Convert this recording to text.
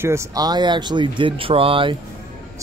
I actually did try.